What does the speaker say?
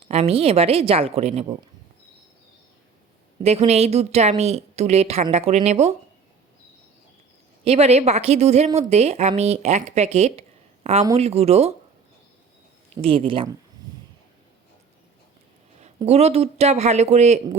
আমি এবারে জাল করে নেব। দেখুন, এই দুধটা আমি তুলে ঠান্ডা করে নেব। এবারে বাকি দুধের মধ্যে আমি এক প্যাকেট আমুল গুঁড়ো দিয়ে দিলাম। গুঁড়ো দুধটা ভালো করে।